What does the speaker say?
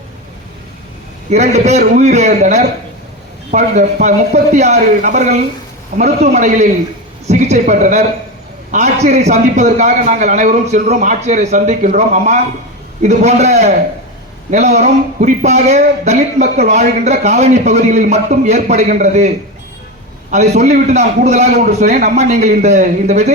2 பேர் உயிரிழந்தனர். 36 நபர்கள் மருத்துவமனைகளில் சிகிச்சை பெற்றனர். ஆட்சியரை சந்திப்பதற்காக நாங்கள் அனைவரும் சென்றோம். ஆட்சியரை சந்திக்கின்றோம். அம்மா, இது போன்ற நிலவரம் குறிப்பாக தலித் மக்கள் வாழ்கின்ற காலனி பகுதிகளில் மட்டும் ஏற்படுகின்றது. அதை சொல்லிவிட்டு நான் கூடுதலாக ஒன்று சொன்னேன். அம்மா, நீங்கள் இந்த விஜய்.